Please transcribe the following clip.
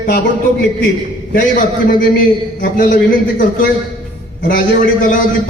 ताबडतोब निघतील, त्याही बाबतीमध्ये मी आपल्याला विनंती करतोय. राजेवाडी तलावातली.